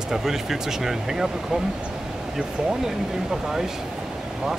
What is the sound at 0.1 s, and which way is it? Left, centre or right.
Speech, centre.